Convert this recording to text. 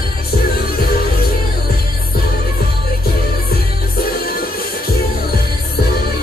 True. Gotta kill this love before it kills you too. Kill this love.